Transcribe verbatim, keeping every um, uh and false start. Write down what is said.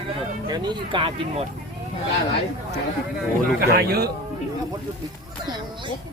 เดี๋ยวนี้อีกากินหมด โอ้ลูกใหญ่ กาเยอะ